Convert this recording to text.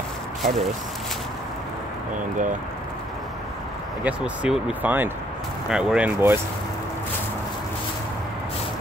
Tartarus. And I guess we'll see what we find. All right, we're in, boys.